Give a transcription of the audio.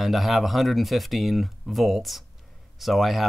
And I have 115 volts, so I have